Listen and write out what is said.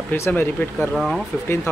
फिर से मैं रिपीट कर रहा हूँ, 15,000।